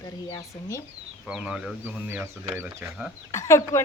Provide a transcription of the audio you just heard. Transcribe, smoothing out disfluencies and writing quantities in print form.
तर हे असं मी पाहुणा आल्यावर घेऊन ये असं द्यायला चहा. कोण?